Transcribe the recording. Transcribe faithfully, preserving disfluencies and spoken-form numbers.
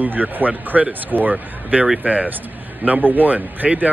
Your credit score very fast. Number one, pay down.